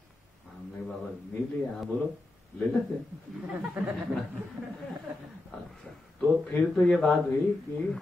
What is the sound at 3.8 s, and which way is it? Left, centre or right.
Speech, centre.